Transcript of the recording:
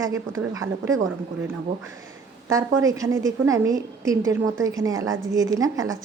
আগে প্রথমে ভালো করে গরম করে নেব। তারপর এখানে দেখুন আমি 3টের মতো এখানে এলাচ দিয়ে দিলাম। এলাচ।